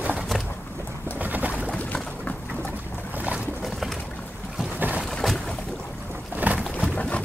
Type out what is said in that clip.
(no speech)